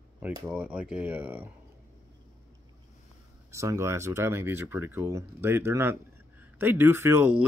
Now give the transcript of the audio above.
What do you call it? Like a sunglasses, which I think these are pretty cool. They're not, they do feel a